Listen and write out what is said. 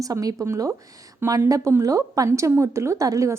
సమీపంలో మండపంలో పంచమూర్తులు తరలి.